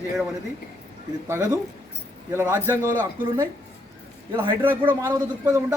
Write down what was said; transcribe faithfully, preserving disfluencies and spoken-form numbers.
చేయడం అనేది ఇది తగదు. ఇలా రాజ్యాంగంలో హక్కులు ఉన్నాయి. ఇలా హైడ్రా కూడా మానవత దృక్పథం ఉండాలి.